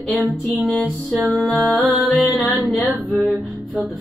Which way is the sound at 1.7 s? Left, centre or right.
Centre.